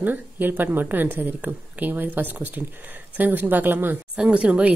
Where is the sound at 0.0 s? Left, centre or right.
Right.